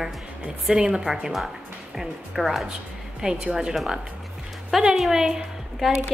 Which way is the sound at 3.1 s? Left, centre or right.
Centre.